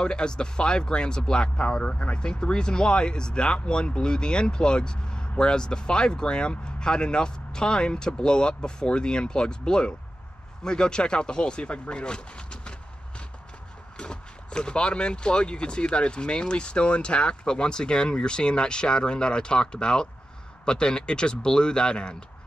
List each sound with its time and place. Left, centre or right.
0.0 s speech: left
2.1 s speech: left
13.9 s speech: left